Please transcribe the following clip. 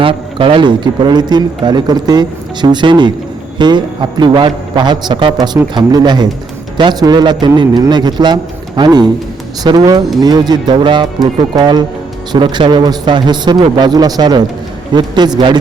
कळाले की परळीतील कार्यकर्ते, शिवसैनिक हे आपली वाट पाहत सकाळपासून थांबलेले आहेत. त्याच वेळेला त्यांनी निर्णय घेतला आणि सर्व नियोजित दौरा, प्रोटोकॉल, सुरक्षा व्यवस्था हे सर्व बाजूला सारत एकटेच गाडी.